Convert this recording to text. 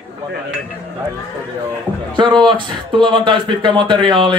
Seuraavaksi tulevan täyspitkä materiaali.